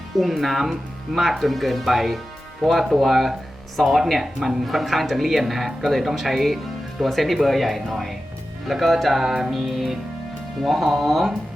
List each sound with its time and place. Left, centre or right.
0.2 s speech: centre